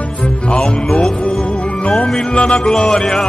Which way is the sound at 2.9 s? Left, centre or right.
Centre.